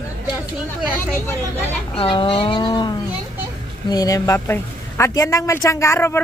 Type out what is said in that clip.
De a 5 y a 6 por el dólar. Oh. Miren, va pues. Atiéndanme el changarro, por